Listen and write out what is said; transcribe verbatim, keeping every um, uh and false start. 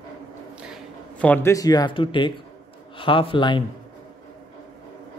For this you have to take half lime.